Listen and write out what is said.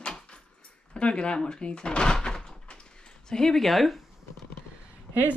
I don't get out much, can you tell? So here we go. Here's